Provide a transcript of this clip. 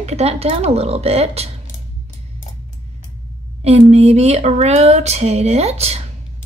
Get that down a little bit and maybe rotate it.